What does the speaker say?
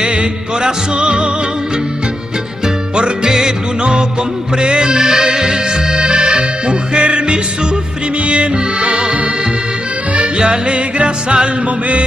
Corazón, porque tú no comprendes, mujer, mi sufrimiento y alegras al momento.